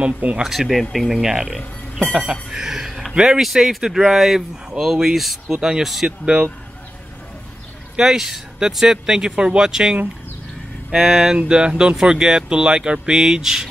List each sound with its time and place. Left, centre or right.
0.0 s speech: right
0.4 s speech: centre
2.9 s a sound: centre
3.2 s speech: centre
6.0 s speech: centre
7.9 s speech: centre